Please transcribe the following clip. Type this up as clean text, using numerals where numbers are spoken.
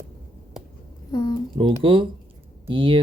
로그 2의